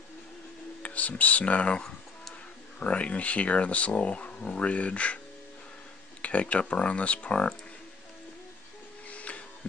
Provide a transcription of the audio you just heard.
Got some snow right in here, this little ridge caked up around this part.